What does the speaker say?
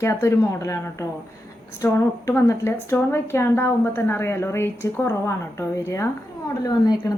വെക്കാത്തൊരു മോഡലാണ് കേട്ടോ. സ്റ്റോൺ ഒട്ടും വന്നിട്ടില്ല. സ്റ്റോൺ വെക്കാണ്ടാവുമ്പോൾ തന്നെ അറിയാലോ റേറ്റ് കുറവാണ് കേട്ടോ വരിക. മോഡൽ വന്നേക്കണത്.